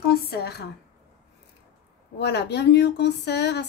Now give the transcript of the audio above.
Cancer. Voilà, bienvenue au cancer.